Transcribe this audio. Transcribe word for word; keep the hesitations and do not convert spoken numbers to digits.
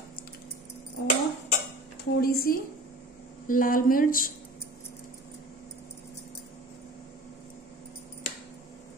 और थोड़ी सी लाल मिर्च।